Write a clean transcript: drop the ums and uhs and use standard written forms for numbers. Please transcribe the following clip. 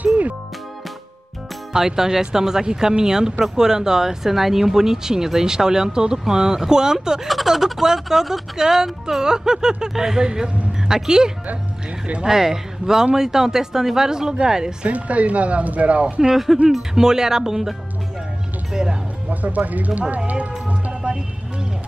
Ó, então já estamos aqui caminhando, procurando, ó, cenarinho bonitinhos. A gente tá olhando todo canto. Mas aí mesmo. Aqui? É, vamos então testando em vários lugares. Senta aí no beiral. Mulher a bunda. Mulher no beiral. Mostra a barriga, amor. Ah, é, mostra a barriguinha.